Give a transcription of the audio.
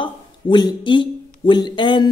وال I وال N.